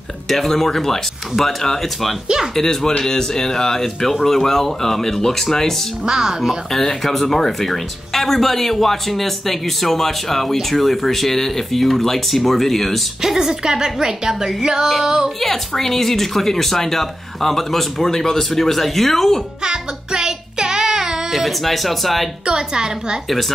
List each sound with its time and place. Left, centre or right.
0.3 s speech: centre
6.0 s a woman's voice: centre
6.7 s speech: centre
13.2 s a woman's voice: centre
15.4 s speech: centre
19.6 s music: centre
21.3 s speech: centre
22.5 s a woman's voice: right